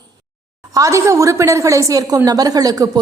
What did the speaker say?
அதிக உறுப்பினர்களை சேர்க்கும் நபர்களுக்கு.